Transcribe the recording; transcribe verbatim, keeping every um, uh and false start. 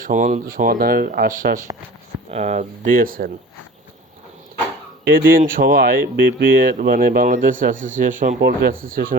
সমাধানের আশ্বাস দিয়েছেন। এদিন সবাই বিপিএর মানে বাংলাদেশ association poultry association.